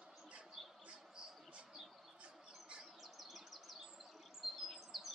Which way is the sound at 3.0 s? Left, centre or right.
Centre.